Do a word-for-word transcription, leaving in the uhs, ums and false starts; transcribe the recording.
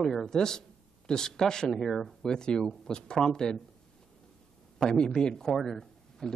Earlier, this discussion here with you was prompted by me being cornered.